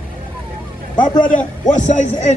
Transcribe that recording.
My brother, what size?